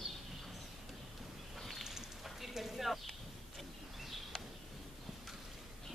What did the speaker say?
You can tell.